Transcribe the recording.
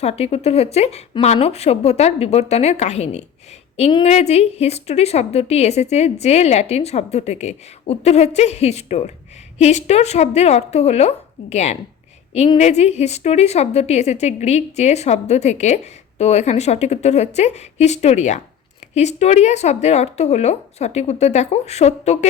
সঠিক উত্তর হচ্ছে মানব সভ্যতার বিবর্তনের কাহিনী। ইংরেজি হিস্টোরি শব্দটি এসেছে যে ল্যাটিন শব্দ থেকে? উত্তর হচ্ছে হিস্টোর। হিস্টোর শব্দের অর্থ হলো জ্ঞান। ইংরেজি হিস্টোরি শব্দটি এসেছে গ্রিক যে শব্দ থেকে? তো এখানে সঠিক উত্তর হচ্ছে হিস্টোরিয়া। হিস্টোরিয়া শব্দের অর্থ হলো, সঠিক উত্তর দেখো, সত্যকে।